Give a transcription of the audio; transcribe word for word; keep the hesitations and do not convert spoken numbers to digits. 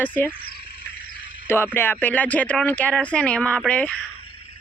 છે. તો આપણે આ પહેલાં જે ત્રણ ક્યારા છે ને, એમાં આપણે.